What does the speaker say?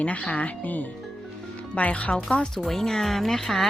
นะคะ นี่ ใบเขาก็สวยงามนะคะ